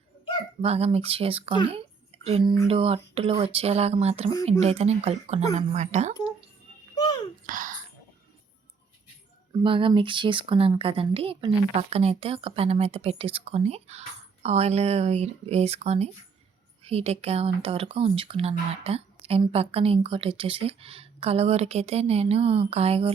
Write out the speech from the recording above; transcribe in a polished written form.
బాగా మిక్స్ చేసుకొని 2 అట్టులు వచ్చేలాగా మాత్రమే పిండి అయితే నేను కలుపుకున్నాను అనమాట. బాగా మిక్స్ చేసుకున్నాను కదండి. ఇప్పుడు నేను పక్కనైతే ఒక పెనం అయితే పెట్టేసుకొని ఆయిల్ వేసుకొని హీట్ ఎక్కేంత వరకు ఉంచుకున్నాను అనమాట. అండ్ పక్కన ఇంకోటి వచ్చేసి కలగూరకైతే నేను కాయగూరలు.